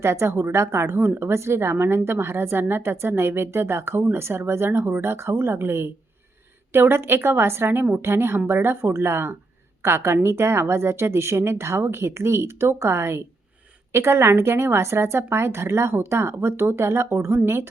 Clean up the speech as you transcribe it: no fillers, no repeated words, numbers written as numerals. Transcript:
त्याचा हुरडा काढून व श्री रामानंद महाराजांना त्याचा नैवेद्य दाखवून सर्वजण हुरडा खाऊ लागले. तेवढ्यात एका वासराने मोठ्याने हंबरडा फोडला. काकांनी त्या आवाजाच्या दिशेने धाव घेतली तो काय, एका लांडग्याने वासराचा पाय धरला होता व तो त्याला ओढून नेत.